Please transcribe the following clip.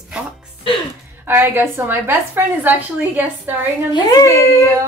Box. Alright guys, so my best friend is actually guest starring on this video.